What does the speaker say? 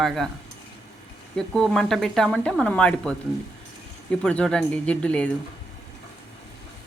బాగా ఎక్కువ మంట పెట్టామంటే మనం మాడిపోతుంది. ఇప్పుడు చూడండి, జిడ్డు లేదు.